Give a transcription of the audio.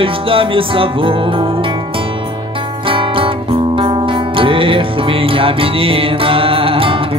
Da me salvou. Minha menina.